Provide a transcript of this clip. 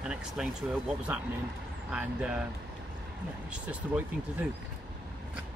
And explain to her what was happening, and yeah, it's just the right thing to do.